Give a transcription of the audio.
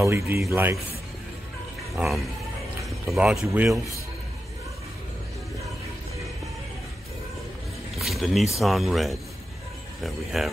LED lights, the larger wheels. This is the Nissan Red that we have.